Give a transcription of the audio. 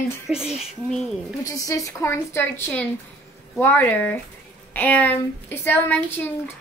Which is mean. Which is just cornstarch and water. And Estella mentioned.